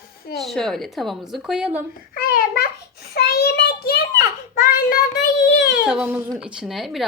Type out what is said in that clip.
Şöyle tavamızı koyalım. Hayır, ben sen yemek yeme. Ben de yiyeyim. Tavamızın içine biraz